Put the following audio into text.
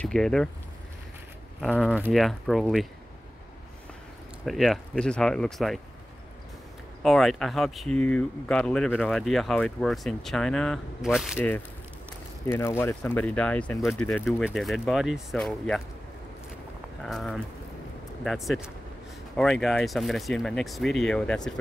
Together. Yeah, probably. But yeah, this is how it looks like. All right, I hope you got a little bit of idea how it works in China. What if somebody dies and what do they do with their dead bodies? So yeah, that's it. All right guys, I'm gonna see you in my next video. That's it for.